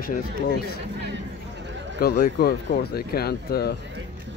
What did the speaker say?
Is closed because of course they can't.